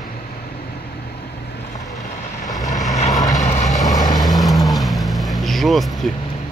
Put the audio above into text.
Жесткий.